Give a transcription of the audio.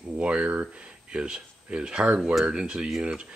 Wire is hardwired into the unit.